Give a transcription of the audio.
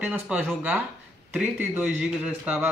Apenas para jogar, 32 GB já estava.